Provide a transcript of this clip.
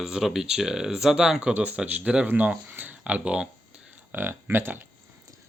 Zrobić zadanko, dostać drewno albo metal.